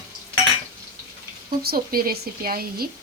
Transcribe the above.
खूप सोपी रेसिपी आहे ही.